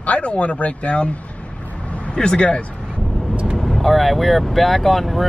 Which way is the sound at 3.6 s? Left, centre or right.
Centre.